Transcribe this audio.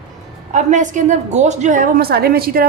अब मैं इसके अंदर गोश्त जो है वो मसाले में अच्छी तरह।